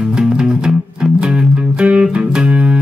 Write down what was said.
(no speech)